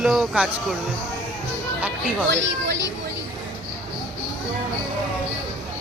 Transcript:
কাজ করবে, অ্যাক্টিভ হবে। বলি বলি বলি।